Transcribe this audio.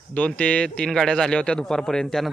2 ते 3 गाड्या झाल्या होत्या दुपारपर्यंत. त्यानंतर.